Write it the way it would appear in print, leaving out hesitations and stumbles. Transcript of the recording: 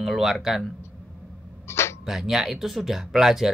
Mengeluarkan banyak itu sudah pelajaran.